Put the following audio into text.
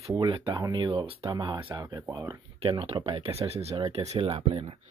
Fútbol de Estados Unidos está más avanzado que Ecuador, que nuestro país, hay que ser sincero, hay que decir la plena.